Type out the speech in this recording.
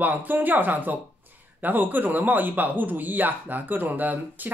往宗教上走，然后各种的贸易保护主义啊，各种的其他。